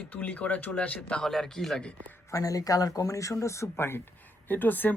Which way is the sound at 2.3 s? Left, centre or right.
Left.